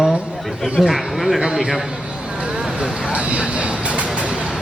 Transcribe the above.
เป็นทีมชาติทั้งนั้นเลยครับนี่ครับ